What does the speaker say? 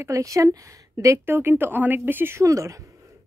Collection, দেখতেও কিন্তু অনেক বেশি সুন্দর।